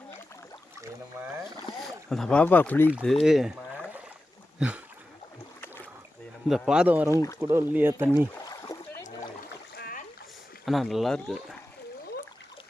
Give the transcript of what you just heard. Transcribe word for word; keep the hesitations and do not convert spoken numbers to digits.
அந்த பாப்பா குளிக்குது. இந்த பாதம் வரவங்க கூட இல்லையா தண்ணி. ஆனால் நல்லா இருக்கு.